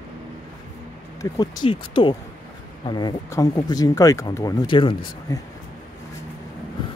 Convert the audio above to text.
で、こっち行くと、韓国人会館のところに抜けるんですよね。